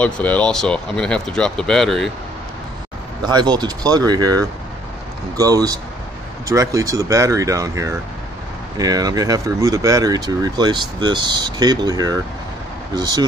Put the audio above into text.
For that also, I'm going to have to drop the battery. The high voltage plug right here goes directly to the battery down here, and I'm going to have to remove the battery to replace this cable here, because as soon